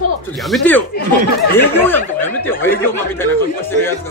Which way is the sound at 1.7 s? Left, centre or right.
Centre.